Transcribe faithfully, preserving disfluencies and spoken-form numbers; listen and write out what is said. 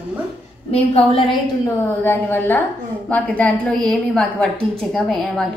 మేము కౌల రైతులు, దానివల్ల మాకు దాంట్లో ఏమి మాకు పట్టించక మాకు.